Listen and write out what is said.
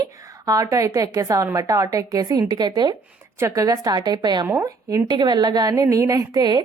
Auto అయితే ఎక్కేసాం అనమాట. Auto ఎక్కేసి ఇంటికైతే చక్కగా స్టార్ట్ అయిపోయాము. ఇంటికి వెళ్ళగానే నేనైతే